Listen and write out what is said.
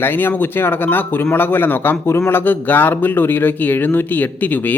ഇനി നമുക്ക് ഉച്ച കിടക്കുന്ന കുരുമുളക് വില നോക്കാം. കുരുമുളക് ഗാർബിൾഡ് ഒരു കിലോയ്ക്ക് 708 രൂപയും.